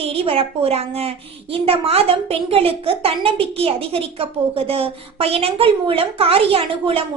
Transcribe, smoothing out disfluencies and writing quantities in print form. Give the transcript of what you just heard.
தேடி வரப்போறாங்க. இந்த மாதம் பெண்களுக்கு தன்னம்பிக்கை அதிகரிக்க போகுது. பயணங்கள் மூலம் காரிய அனுகூலம்.